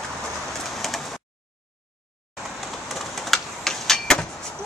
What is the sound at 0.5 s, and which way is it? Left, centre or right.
Printer, centre.